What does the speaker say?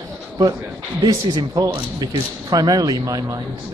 But this is important because primarily in my mind,